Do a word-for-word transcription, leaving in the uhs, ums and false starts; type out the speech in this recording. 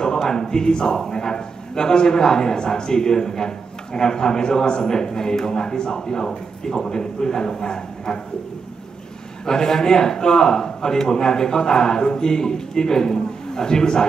เก้าพันที่ที่สองนะครับ แล้วก็ใช้เวลาเนี่ยแหละสามสี่เดือนเหมือนกันนะครับทำ ไอ เอส โอ เก้าพันสำเร็จในโรงงานที่สองที่เราที่ผมมาเป็นผู้จัดการโรงงานนะครับ หลังจากนั้นเนี่ยก็พอดีผลงานไปเข้าตารุ่นพี่ที่เป็นที่ปรึกษา